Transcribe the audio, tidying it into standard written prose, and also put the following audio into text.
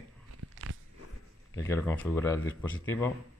Que quiero configurar el dispositivo.